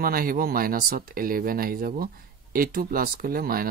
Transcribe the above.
কিমান আহিব? মাইনাছত 11 আহি যাব। এইটো প্লাছ কৰিলে মাইনাছ।